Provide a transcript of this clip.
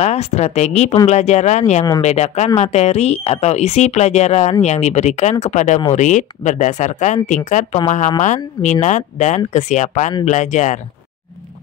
Strategi pembelajaran yang membedakan materi atau isi pelajaran yang diberikan kepada murid berdasarkan tingkat pemahaman, minat, dan kesiapan belajar.